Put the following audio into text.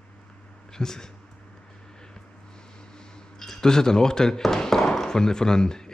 Das ist halt der Nachteil von einem